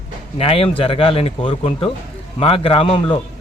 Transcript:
న్యాయం జరగాలని కోరుకుంటూ మా గ్రామంలో.